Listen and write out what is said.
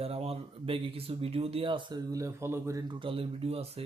আর আমার ব্যাগে কিছু ভিডিও দেওয়া আছে, ওইগুলো ফলো করেন, টোটালের ভিডিও আছে।